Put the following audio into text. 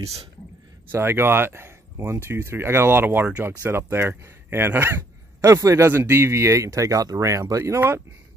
So I got 1, 2, 3. I got a lot of water jugs set up there, and hopefully it doesn't deviate and take out the ram. But you know what?